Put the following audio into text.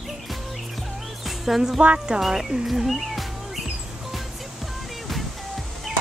Sons of Black Dot.